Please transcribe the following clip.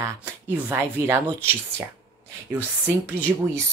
E vai virar notícia. Eu sempre digo isso.